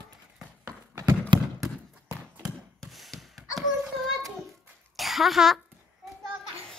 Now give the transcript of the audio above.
Haha.